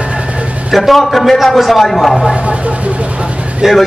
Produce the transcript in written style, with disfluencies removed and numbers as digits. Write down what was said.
कि तो मेहता को सवारी मारो। ए।